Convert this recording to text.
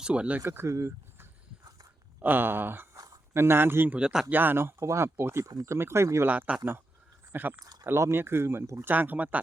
สวนเลยก็คือ นานๆทีผมจะตัดหญ้าเนาะเพราะว่าปกติผมจะไม่ค่อยมีเวลาตัดเนาะ นะครับ แต่รอบนี้คือเหมือนผมจ้างเขามาตัด